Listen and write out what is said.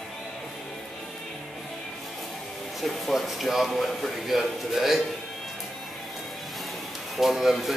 Sikflex job went pretty good today. One of them